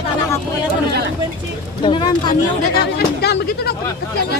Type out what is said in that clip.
Anak aku ya, beneran Tania udah telepon. Jangan begitu dong, kesian.